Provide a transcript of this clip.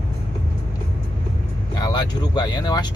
Ah, lá de Uruguaiana eu acho